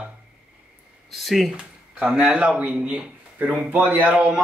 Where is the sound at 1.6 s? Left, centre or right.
Centre.